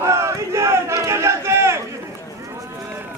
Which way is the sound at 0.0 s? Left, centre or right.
Right.